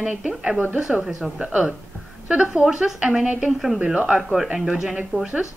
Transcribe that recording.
Emanating above the surface of the earth. So the forces emanating from below are called endogenic forces